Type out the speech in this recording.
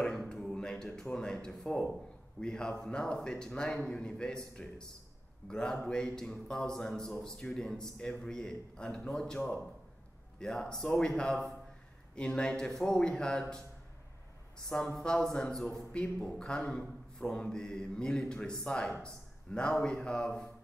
To 92, 94, we have now 39 universities graduating thousands of students every year and no job. Yeah, so we have, in 94 we had some thousands of people coming from the military sides. Now we have